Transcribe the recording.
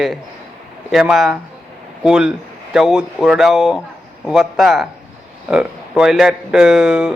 એમાં કુલ 14 ઓરડાઓ વત્તા ટોયલેટ.